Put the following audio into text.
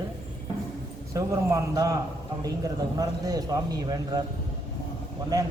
சிவபெருமான் தான் அப்படிங்கிறத உணர்ந்து சுவாமியை வேண்டார். உடனே.